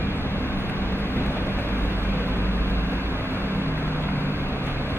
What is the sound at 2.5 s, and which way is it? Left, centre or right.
Vehicle, right.